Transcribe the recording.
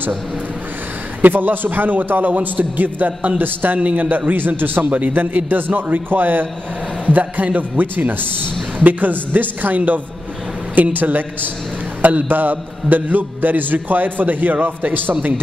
If Allah subhanahu wa ta'ala wants to give that understanding and that reason to somebody, then it does not require that kind of wittiness, because this kind of intellect, albab, the lub that is required for the hereafter is something different.